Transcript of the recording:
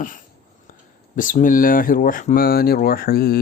ബിസ്മില്ലാഹിർ റഹ്മാനിർ റഹീം.